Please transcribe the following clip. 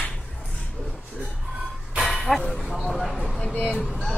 And then.